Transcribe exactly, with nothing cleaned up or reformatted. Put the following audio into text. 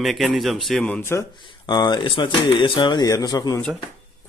Mechanism same हुन्छ। यसमा चाहिँ यसमा पनि हेर्न सक्नुहुन्छ।